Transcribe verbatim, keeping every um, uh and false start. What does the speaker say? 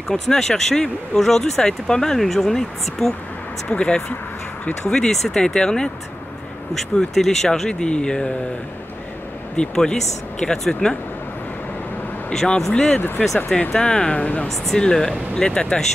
Continuez à chercher. Aujourd'hui, ça a été pas mal une journée typo, typographie. J'ai trouvé des sites internet où je peux télécharger des, euh, des polices gratuitement. J'en voulais depuis un certain temps dans le style lettre attachée.